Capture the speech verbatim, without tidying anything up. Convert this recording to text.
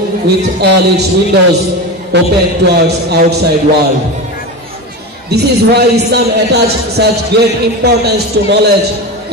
With all its windows open towards outside world. This is why Islam attached such great importance to knowledge.